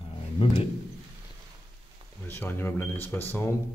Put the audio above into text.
Meublé. On est sur un immeuble années 60.